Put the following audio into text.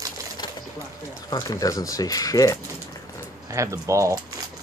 This fucking doesn't say shit. I have the ball.